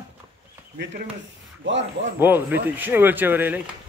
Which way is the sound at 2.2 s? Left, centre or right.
Centre.